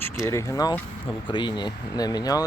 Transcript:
Оригінал в Україні не міняли.